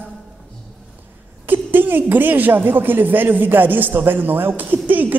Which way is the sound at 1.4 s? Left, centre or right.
Right.